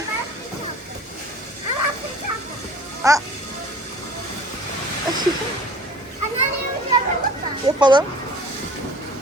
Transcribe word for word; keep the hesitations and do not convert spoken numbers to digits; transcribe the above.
Aa. Anneanne yapalım mı? Yapalım.